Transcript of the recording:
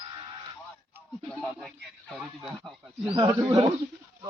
ફરીથી બનાવો.